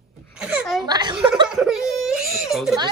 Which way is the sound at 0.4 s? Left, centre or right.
Centre.